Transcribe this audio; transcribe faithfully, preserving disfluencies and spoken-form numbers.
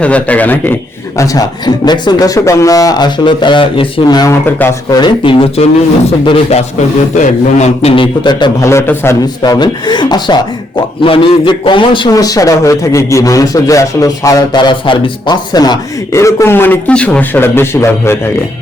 হাজার টাকা নাকি? আচ্ছা, দেখছেন দর্শক, আমরা আসলে তারা এসি মেরামতের কাজ করে, দীর্ঘ চল্লিশ বছর ধরে কাজ করে, যেহেতু একদম আপনি নিখুঁত একটা ভালো একটা সার্ভিস পাবেন। আচ্ছা, ক- মানে যে কমন সমস্যাটা হয়ে থাকে কি মানুষের, যে আসলে সারা- তারা সার্ভিস পাচ্ছে না, এরকম মানে কি সমস্যাটা বেশিরভাগ হয়ে থাকে?